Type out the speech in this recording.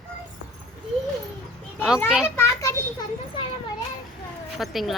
Okay, பார்த்தீங்களா?